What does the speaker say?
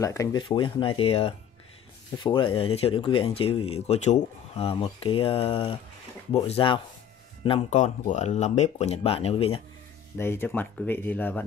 Lại kênh Viết Phú nhé. Hôm nay thì Viết Phú lại giới thiệu đến quý vị anh chị cô chú một cái bộ dao 5 con của làm bếp của Nhật Bản nha quý vị nhé. Đây trước mặt quý vị thì là bạn.